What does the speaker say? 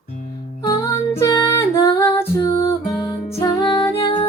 언제나 주만 찬양.